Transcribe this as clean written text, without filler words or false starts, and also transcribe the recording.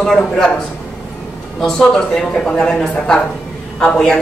Los peruanos. Nosotros tenemos que poner de nuestra parte, apoyando.